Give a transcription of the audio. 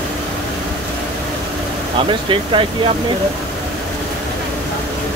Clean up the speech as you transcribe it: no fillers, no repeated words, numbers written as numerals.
Aamir, steak try किया आपने?